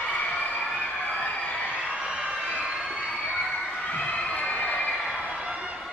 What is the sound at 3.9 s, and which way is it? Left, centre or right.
Cheering, left.